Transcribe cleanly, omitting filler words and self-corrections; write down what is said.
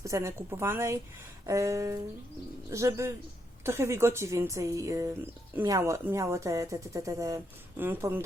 Specjalnie kupowanej, żeby trochę wilgoci więcej miało te pomidory.